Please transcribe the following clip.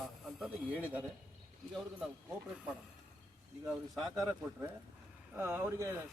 ಅಂತ ಹೇಳಿದ್ದಾರೆ. ಈಗ ಅವ್ರಿಗೆ ನಾವು ಕೋಪ್ರೇಟ್ ಮಾಡೋಣ. ಈಗ ಅವ್ರಿಗೆ ಸಹಕಾರ ಕೊಟ್ಟರೆ ಅವರಿಗೆ.